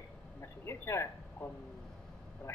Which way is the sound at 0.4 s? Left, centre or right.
Left.